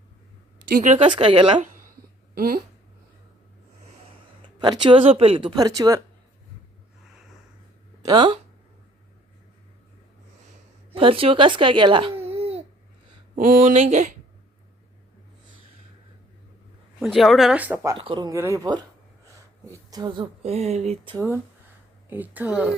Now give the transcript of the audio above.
तू इकडं कस काय गेला? हं? फरचीवर झोपेल तू फरचीवर. अ फरचीवर कस काय गेला? नाही काय म्हणजे एवढा रस्ता पार करून गेला हे पोर. इथं झोपेल, इथून इथं.